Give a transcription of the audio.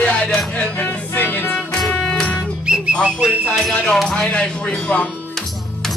I them help me to sing it. And full time, you know, I and I free from.